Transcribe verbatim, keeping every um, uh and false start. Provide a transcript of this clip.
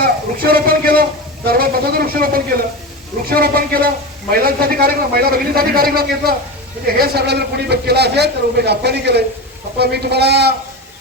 वृक्षारोपण केलं, सर्वात महत्वाचं वृक्षारोपण केलं, वृक्षारोपण केलं, महिलांसाठी कार्यक्रम, महिला भगिनीसाठी कार्यक्रम घेतला. म्हणजे हे सगळं जर कोणी केलं असेल तर उमेश आप्पांनी केलंय. आप्पा, मी तुम्हाला.